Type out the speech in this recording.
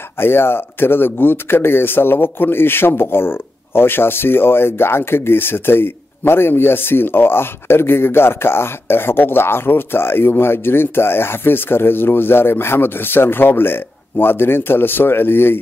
Ayaa tirada guud ka dhigaysa 2500. Howshaasi oo ay gacan ka geysatay Maryam Yaasiin oo ah ergeyga gaarka ah ee xuquuqda caruurta iyo muhaajiriinta ee xafiiska ra-iisul wasaare Maxamed Xuseen Rooble. Muwaadiniinta la soo celiyey.